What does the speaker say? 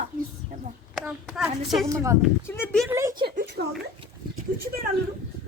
Mis. Tamam. Tamam. Ha, Ben de sabunla kaldım. Şimdi 1 ile 2, 3 kaldı. 3'ü ben alırım.